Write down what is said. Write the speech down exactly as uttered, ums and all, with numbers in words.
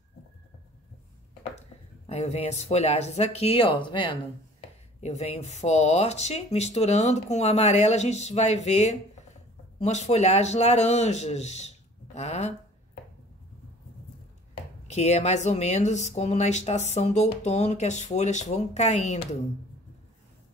Aí eu venho as folhagens aqui, ó, tá vendo? Eu venho forte, misturando com o amarelo, a gente vai ver umas folhagens laranjas, tá? Que é mais ou menos como na estação do outono, que as folhas vão caindo.